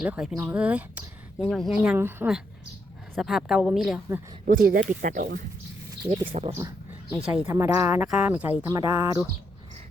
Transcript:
เลยข่อยพี่น้องเอ้ย ยังย่อยยังยังมา สภาพเก่าบ่มีแล้วนะดูที่ได้ปิกตัดออก ได้ปิกสับออกมาไม่ใช่ธรรมดานะคะ ไม่ใช่ธรรมดาดู